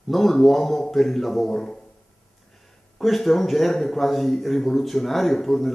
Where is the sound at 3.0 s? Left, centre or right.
Centre.